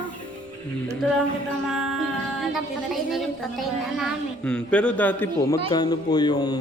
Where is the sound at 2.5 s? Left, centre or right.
Centre.